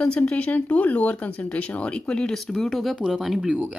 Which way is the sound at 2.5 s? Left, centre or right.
Centre.